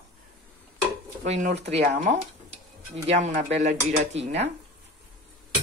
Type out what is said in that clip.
Lo inoltriamo, gli diamo una bella giratina.